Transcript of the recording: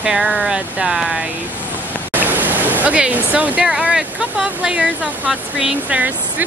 Paradise. Okay, so there are a couple of layers of hot springs. They're